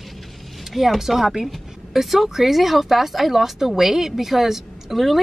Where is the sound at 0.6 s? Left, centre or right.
Centre.